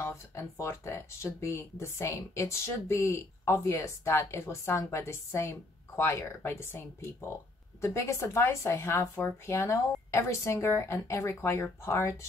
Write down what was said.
and forte should be the same. It should be obvious that it was sung by the same choir, by the same people. The biggest advice I have for piano, every singer and every choir part